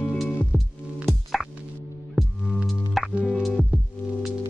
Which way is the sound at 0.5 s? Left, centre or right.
Right.